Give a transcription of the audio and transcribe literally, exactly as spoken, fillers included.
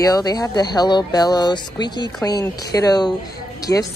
They have the Hello Bello Squeaky Clean Kiddo gift.